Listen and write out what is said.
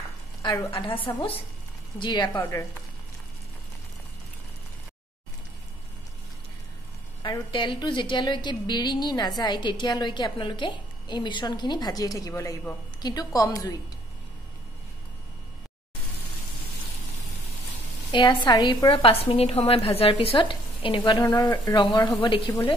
আৰু আধা চামুচ জিৰা পাউডাৰ। আৰু তেলটো যেতিয়ালৈকে বিৰিঙি নাযায় তেতিয়ালৈকে আপোনালোকে এই মিশ্ৰণখিনি ভাজিয়ে থাকিব লাগিব, কিন্তু কম জুইত। এয়া 4ৰ পৰা 5 মিনিট সময় ভাজাৰ পিছত এনেকুৱা ধৰণৰ ৰঙৰ হ'ব দেখিবলৈ।